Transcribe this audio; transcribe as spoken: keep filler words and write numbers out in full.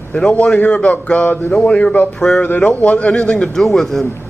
They don't want to hear about God. They don't want to hear about prayer. They don't want anything to do with Him.